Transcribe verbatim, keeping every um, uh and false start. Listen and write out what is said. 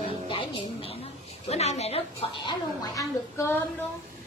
Trải nghiệm mẹ nó. Bữa nay mẹ rất khỏe luôn, ngoại ăn được cơm luôn.